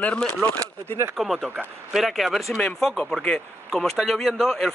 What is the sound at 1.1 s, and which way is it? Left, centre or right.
Speech, centre.